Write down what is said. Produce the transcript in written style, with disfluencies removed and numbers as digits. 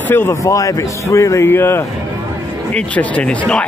Feel the vibe, it's really interesting, it's nice.